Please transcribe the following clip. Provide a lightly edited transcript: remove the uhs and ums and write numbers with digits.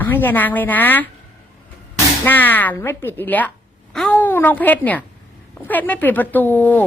เอาให้ยายนางเลยนะ น่านไม่ปิดอีกแล้ว เอ้าน้องเพชรเนี่ย น้องเพชรไม่ปิดประตู